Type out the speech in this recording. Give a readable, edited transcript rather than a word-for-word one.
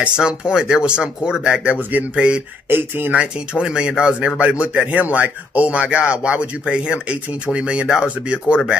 At some point, there was some quarterback that was getting paid 18, 19, $20 million, and everybody looked at him like, oh my God, why would you pay him 18, $20 million to be a quarterback?